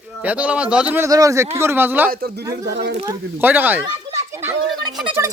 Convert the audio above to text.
এতগুলো মাছ 10 জন মিলে ধরে ফেলেছে, কি করবি মাছগুলো? কয় টাকায়?